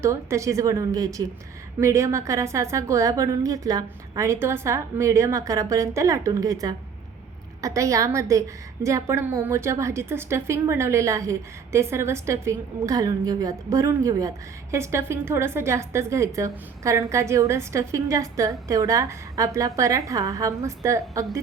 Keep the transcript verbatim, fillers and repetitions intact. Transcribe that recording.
तो तशीच बनवून घ्यायची. मीडियम आकाराचा असा गोळा बनवून घेतला आणि तो असा मीडियम आकारापर्यंत लाटून घ्यायचा. आता यामध्ये जे आपण मोमोच्या भाजीचं स्टफिंग बनवलेलं आहे ते सर्व स्टफिंग घालून घेऊयात, भरून घेऊयात. हे स्टफिंग थोडंसं जास्तच घ्यायचं, कारण का जेवढं स्टफिंग जास्त तेवढा आपला पराठा हा मस्त अगदी.